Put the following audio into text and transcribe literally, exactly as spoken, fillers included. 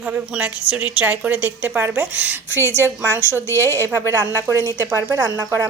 এভাবে ভুনা খিচুড়ি ট্রাই করে দেখতে পারবে। ফ্রিজে মাংস দিয়ে এভাবে রান্না করে নিতে পারবে। রান্না করা।